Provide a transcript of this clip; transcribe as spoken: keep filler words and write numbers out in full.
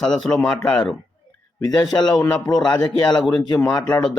సదస్సులో మాట్లాడారు. విదేశాల్లో ఉన్నప్పుడు రాజకీయాల గురించి మాట్లాడొద్దని.